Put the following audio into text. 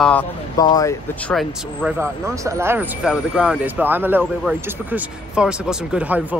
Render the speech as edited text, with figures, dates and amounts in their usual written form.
By the Trent River. Nice little area to be fair where the ground is, but I'm a little bit worried just because Forest have got some good home form.